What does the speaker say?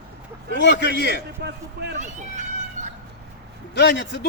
Прохор є. Ти пас супернику. Даня, це.